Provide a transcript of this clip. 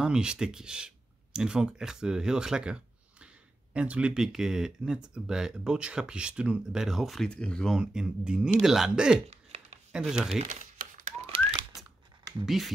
Salami stickjes. En die vond ik echt heel erg lekker. En toen liep ik net bij boodschapjes te doen bij de Hoogvliet gewoon in die Nederlanden. En toen zag ik Beefy.